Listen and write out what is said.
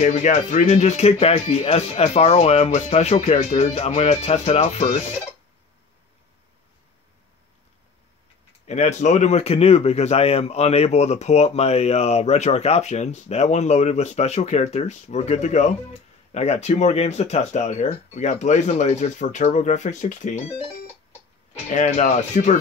Okay, we got Three Ninjas Kickback, the SFROM with special characters. I'm going to test it out first. And that's loaded with Canoe because I am unable to pull up my RetroArch options. That one loaded with special characters. We're good to go. I got two more games to test out here. We got Blazing Lasers for TurboGrafx 16. And Super